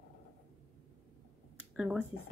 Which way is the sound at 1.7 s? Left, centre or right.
Centre.